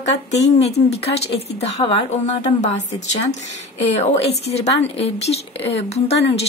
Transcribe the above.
Fakat değinmediğim birkaç etki daha var. Onlardan bahsedeceğim. O etkileri ben bundan önce